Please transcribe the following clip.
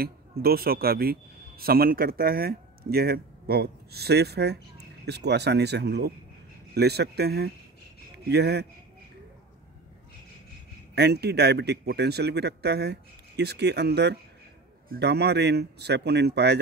200 का भी समन करता है। यह बहुत सेफ है, इसको आसानी से हम लोग ले सकते हैं। यह anti diabetic potential भी रखता है। इसके अंदर डामारेन सैपोनिन पाया।